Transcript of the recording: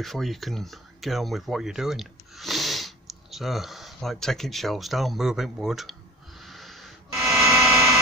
Before you can get on with what you're doing. So, like taking shelves down, moving wood.